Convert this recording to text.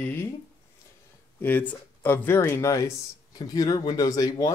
It's a very nice computer, Windows 8.1.